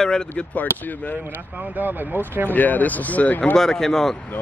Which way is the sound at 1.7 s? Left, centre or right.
Right.